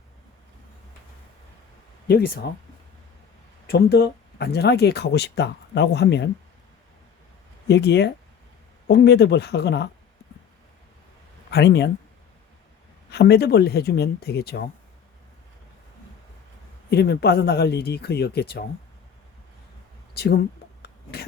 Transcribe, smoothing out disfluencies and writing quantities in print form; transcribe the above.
여기서 좀 더 안전하게 가고 싶다라고 하면 여기에 옥매듭을 하거나 아니면 한 매듭을 해주면 되겠죠. 이러면 빠져나갈 일이 거의 없겠죠. 지금.